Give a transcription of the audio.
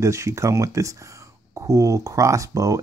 Does she come with this cool crossbow.